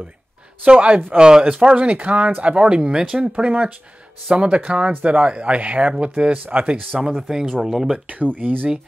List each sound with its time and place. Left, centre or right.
0.7 s speech: right
1.1 s speech: right
3.3 s speech: right
7.1 s speech: centre
8.1 s speech: right